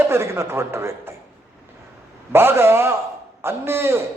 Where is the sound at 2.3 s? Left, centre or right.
Right.